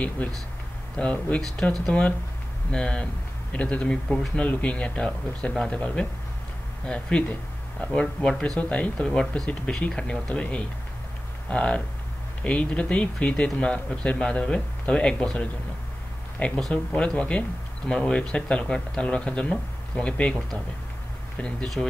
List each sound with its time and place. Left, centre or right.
0.2 s speech: centre
21.4 s speech: centre